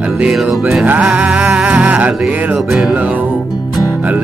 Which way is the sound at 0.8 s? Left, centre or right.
Centre.